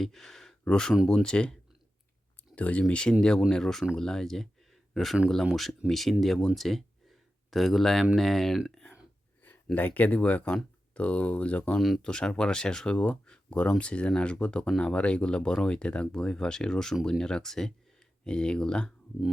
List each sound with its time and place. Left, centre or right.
0.0 s speech: centre; by 1.5 s left
2.6 s speech: left
2.8 s speech: left
5.9 s speech: centre
7.1 s a sound: centre
8.1 s speech: centre
9.7 s speech: left
12.0 s speech: left